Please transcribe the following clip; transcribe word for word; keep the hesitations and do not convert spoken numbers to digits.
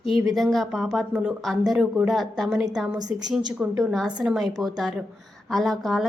ఈ విధంగా పాపాత్ములు అందరూ కూడా తమని తాము శిక్షించుకుంటూ నాశనమైపోతారు. అలా కాల.